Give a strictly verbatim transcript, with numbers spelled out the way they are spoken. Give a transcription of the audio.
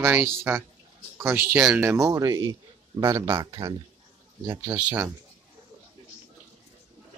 Państwa, kościelne mury i barbakan. Zapraszam.